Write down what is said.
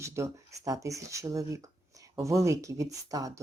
До 100 тисяч чоловік, великі від 100 до